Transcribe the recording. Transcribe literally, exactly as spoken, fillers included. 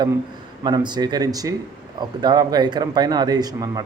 మనం సేకరించి ఒక దాదాపుగా ఎకరం పైన అదే వేసినాం అనమాట.